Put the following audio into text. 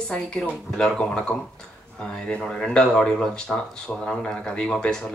அழைக்கிறோம். எல்லாருக்கும் வணக்கம். இது என்னோட ரெண்டாவது ஆடியோ லான்ச் தான். ஸோ அதனால் நான் எனக்கு அதிகமாக பேச.